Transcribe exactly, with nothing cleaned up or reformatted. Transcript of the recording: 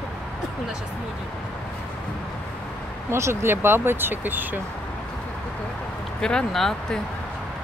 У нас сейчас моде. Может, для бабочек еще. Гранаты.